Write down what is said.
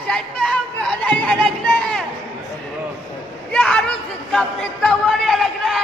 شايفاهم بعينيا رجلاه. يا عروسة كفر الدوار يا رجلاه.